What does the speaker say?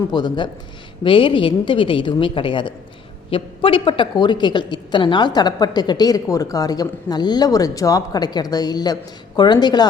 போதுங்க, வேறு எந்த வித இதுவுமே கிடையாது. எப்படிப்பட்ட கோரிக்கைகள் இத்தனை நாள் தடப்பட்டுக்கிட்டே இருக்க ஒரு காரியம், நல்ல ஒரு ஜாப் கிடைக்கிறது, இல்லை குழந்தைகளாக.